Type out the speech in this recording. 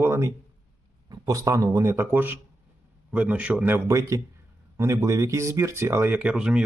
По стану вони також видно, що не вбиті. Вони були в якійсь збірці, але, як я розумію,